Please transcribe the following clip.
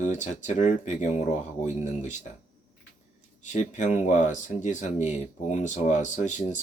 그 자체를 배경으로 하고 있는 것이다. 시편과 선지서 및 복음서와 서신서.